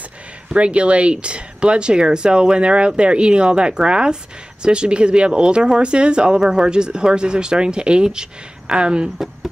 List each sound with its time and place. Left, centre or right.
0.5 s speech: right